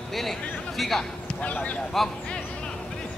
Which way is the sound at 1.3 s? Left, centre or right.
Left.